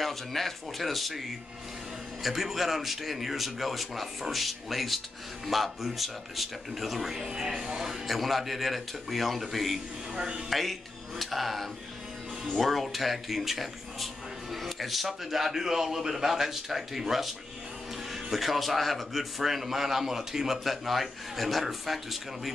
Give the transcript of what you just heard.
In Nashville, Tennessee. And people got to understand, years ago, it's when I first laced my boots up and stepped into the ring. And when I did that, it took me on to be 8-time World Tag Team Champions. And something that I do know a little bit about is tag team wrestling. Because I have a good friend of mine, I'm going to team up that night. And matter of fact, it's going to be